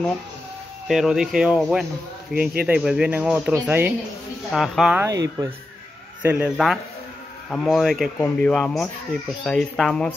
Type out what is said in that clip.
Pero dije yo, bueno, bien quita y pues vienen otros ahí. Ajá, y pues se les da a modo de que convivamos y pues ahí estamos.